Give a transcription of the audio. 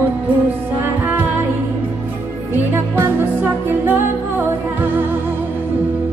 Tu sarai fino a quando so che lo vorrai.